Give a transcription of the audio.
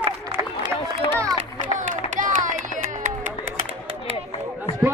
La squadra.